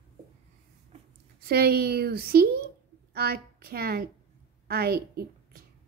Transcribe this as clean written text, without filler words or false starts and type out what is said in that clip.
So you see, I.